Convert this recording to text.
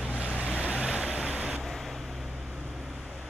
(no speech)